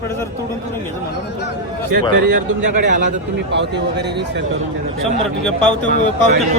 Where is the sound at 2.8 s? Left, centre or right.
Right.